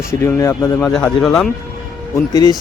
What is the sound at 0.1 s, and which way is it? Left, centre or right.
Speech, centre.